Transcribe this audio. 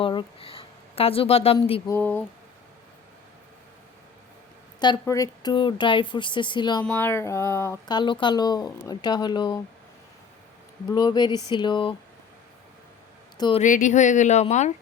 কাজু বাদাম দিব। তারপর একটু ড্রাই ফ্রুটসে ছিল আমার কালো কালো, এটা হলো ব্লুবেরি ছিল। তো রেডি হয়ে গেল আমার।